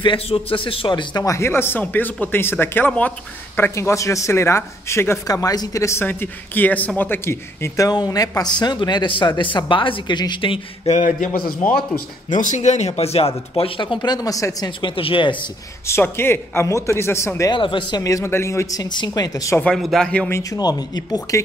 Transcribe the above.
Diversos outros acessórios. Então a relação peso-potência daquela moto, para quem gosta de acelerar, chega a ficar mais interessante que essa moto aqui. Então, né, passando, né, dessa base que a gente tem de ambas as motos, não se engane, rapaziada, tu pode estar comprando uma 750 GS, só que a motorização dela vai ser a mesma da linha 850, só vai mudar realmente o nome. E por que